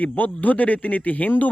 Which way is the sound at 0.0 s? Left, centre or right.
Left.